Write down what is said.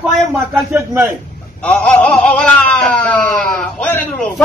Ko an ye maa qualité jumɛn ye? Ɔ, voilà, o yɛrɛ de don.